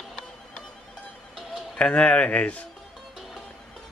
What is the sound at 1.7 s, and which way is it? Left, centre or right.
Speech, centre.